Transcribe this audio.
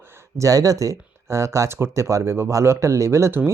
জায়গাতে কাজ করতে পারবে বা ভালো একটা লেভেলে তুমি।